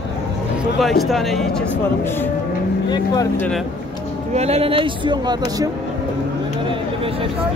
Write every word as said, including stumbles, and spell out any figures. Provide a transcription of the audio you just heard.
Şurada iki tane iyi cins varmış. İnek var bir tane. Düvelere ne istiyorsun kardeşim? Düvelere elli beşer istiyor.